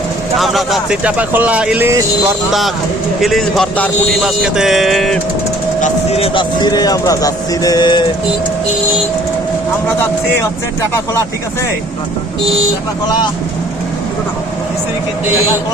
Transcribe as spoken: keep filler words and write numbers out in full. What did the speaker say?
আমরা যাচ্ছি টেপাখোলা ইলিশ ভর্তা, ইলিশ ভর্তা আর পুঁটি মাছ খেতে। যাচ্ছি রে, যাচ্ছি রে, আমরা যাচ্ছি রে। আমরা যাচ্ছি হচ্ছে টেপাখোলা, ঠিক আছে? টেপাখোলা। খিচুড়ি খেতে।